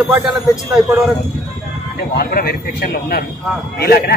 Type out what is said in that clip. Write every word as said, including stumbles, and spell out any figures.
Party అన్న తెచ్చిందా ఇప్పటి వరకు? అంటే వాళ్ళు కూడా వెరిఫికేషన్ లో ఉన్నారు. మీలాగానే.